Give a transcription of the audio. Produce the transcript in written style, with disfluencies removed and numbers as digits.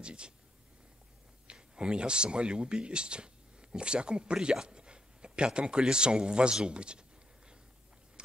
У меня самолюбие есть. Не всякому приятно пятым колесом в возу быть.